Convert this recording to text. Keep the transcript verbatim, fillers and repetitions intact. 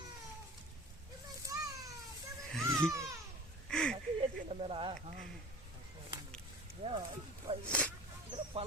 ஏத்திக்கல மேல.